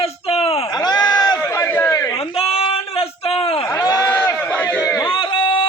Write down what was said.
रस्ता, बांधण रस्ता.